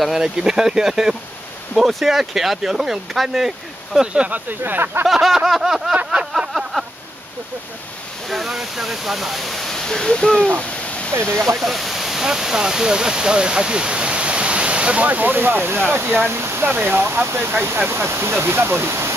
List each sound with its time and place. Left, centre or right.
0.0 s speech: centre
4.1 s speech: right
4.5 s speech: right
5.0 s speech: centre
6.5 s a sound: centre
8.3 s speech: centre
11.6 s speech: centre; by 15.0 s right
15.0 s speech: right
16.6 s speech: right
17.8 s speech: right